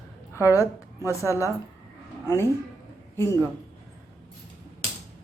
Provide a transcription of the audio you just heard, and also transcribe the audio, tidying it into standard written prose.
हळद, मसाला आणि हिंग.